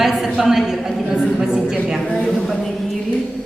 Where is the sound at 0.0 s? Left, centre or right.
Centre.